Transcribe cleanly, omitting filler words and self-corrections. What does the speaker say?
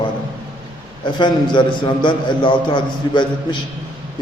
Alem. Efendimiz Aleyhisselam'dan 56 hadis rivayet etmiş.